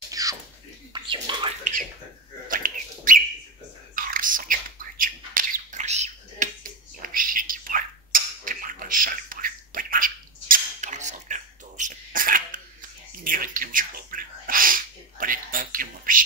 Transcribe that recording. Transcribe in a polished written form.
Подрасти сначала. Вообще киваю. Ты моя большая любовь, понимаешь? Тоже. Ни один чмо, блин. Блин, вообще.